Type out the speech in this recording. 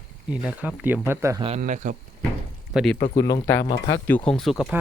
นี่นะครับ เตรียมภัตตาหารนะครับ พระเดชพระคุณหลวงตามาพักอยู่คงสุขภาพ